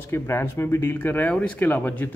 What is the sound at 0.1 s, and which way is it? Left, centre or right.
Mantra, left.